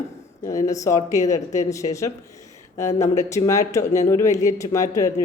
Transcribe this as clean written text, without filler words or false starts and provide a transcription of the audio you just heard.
അതിനെ സോട്ട് ചെയ്തെടുത്തതിന് ശേഷം നമ്മുടെ ടൊമാറ്റോ, ഞാനൊരു വലിയ ടൊമാറ്റോ അരിഞ്ഞ്.